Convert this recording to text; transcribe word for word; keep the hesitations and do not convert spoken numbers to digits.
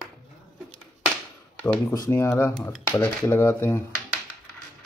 तो अभी कुछ नहीं आ रहा, अब पलट के लगाते हैं।